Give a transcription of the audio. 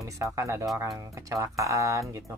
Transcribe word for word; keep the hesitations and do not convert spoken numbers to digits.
Misalkan ada orang kecelakaan gitu.